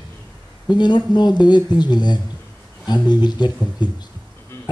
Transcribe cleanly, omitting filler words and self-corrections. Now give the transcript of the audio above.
We may not know the way things will end, and we will get confused.